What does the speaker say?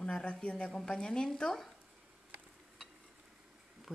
Una ración de acompañamiento.